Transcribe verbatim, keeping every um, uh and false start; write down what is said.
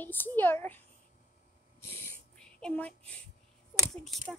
Here. In my,